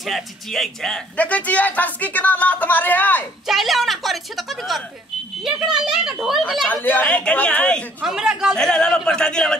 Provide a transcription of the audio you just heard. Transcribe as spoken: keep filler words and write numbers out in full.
छै चिचियाइ छै। देखै छियै ठसकी केना लात मारे है। चाइले ओना करै छै त कथि करते? एकरा ले के ढोल के ले। ए कनिया आई हमरा गलती। ले ला प्रसादी लावा।